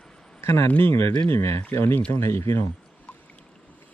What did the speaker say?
ขนาดนิ่งเลยได้นี่แหมจะเอานิ่งตรงไหนอีกพี่น้อง